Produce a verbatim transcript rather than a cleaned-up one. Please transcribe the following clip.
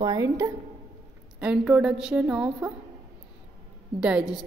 Point introduction of digest.